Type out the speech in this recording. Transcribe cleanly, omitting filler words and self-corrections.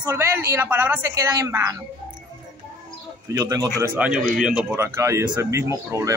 Resolver y las palabras se quedan en vano. Yo tengo 3 años viviendo por acá y ese mismo problema.